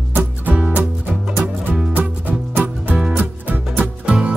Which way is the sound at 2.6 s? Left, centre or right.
Right.